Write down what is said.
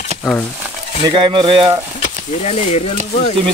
निकायमा रे।